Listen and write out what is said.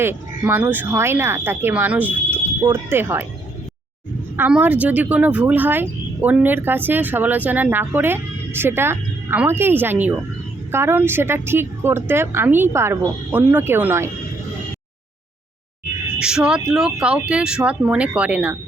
মানুষ হয় না, তাকে মানুষ করতে হয়। আমার যদি কোনো ভুল হয়, অন্যের কাছে সমালোচনা না করে সেটা আমাকেই জানিও, কারণ সেটা ঠিক করতে আমিই পারবো, অন্য কেউ নয়। সৎ লোক কাউকে সৎ মনে করে না।